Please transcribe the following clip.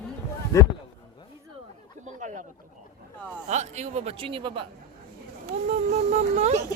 내리려고 그러는 거야? 도망가려고 또. 아, 이거 봐봐, 쭈니 봐봐. 어머머머머.